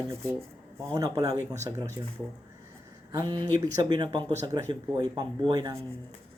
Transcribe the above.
Nyo po. Mauna palagi konsagrasyon po. Ang ibig sabihin ng pangkonsagrasyon po ay pambuhay ng